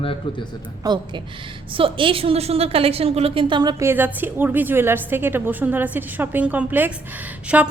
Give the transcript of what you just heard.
এক রতি আছে এটা। ওকে, সো এই সুন্দর সুন্দর কালেকশনগুলো কিন্তু আমরা পেয়ে যাচ্ছি উর্বি জুয়েলার্স থেকে। এটা Bashundhara city shopping complex, shop.